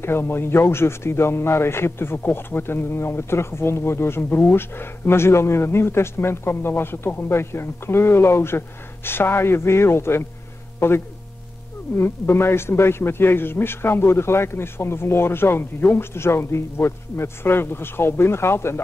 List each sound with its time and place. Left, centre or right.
0.0 s speech: left